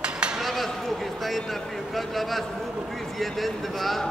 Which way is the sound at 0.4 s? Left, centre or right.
Centre.